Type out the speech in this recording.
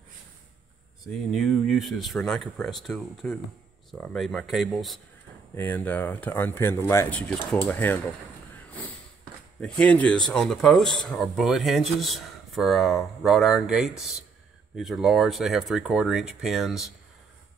See, new uses for Nicopress tool too. So I made my cables, and to unpin the latch, you just pull the handle. The hinges on the posts are bullet hinges for wrought iron gates. These are large. They have 3/4 inch pins.